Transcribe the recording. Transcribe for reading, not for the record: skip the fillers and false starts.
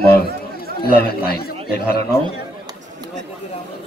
11-9, 11-9।